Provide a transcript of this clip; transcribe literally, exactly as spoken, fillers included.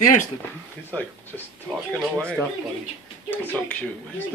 There's the He's like just talking away. Stuff, buddy. So cute. Where's